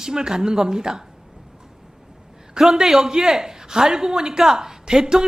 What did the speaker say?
심을 갖는 겁니다. 그런데 여기에 알고 보니까 대통령